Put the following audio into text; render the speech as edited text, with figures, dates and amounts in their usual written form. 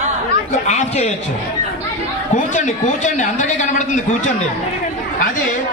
Of చేయొచ్చు. కూర్చోండి, కూర్చోండి, అందరికీ కనబడుతుంది, కూర్చోండి. అది.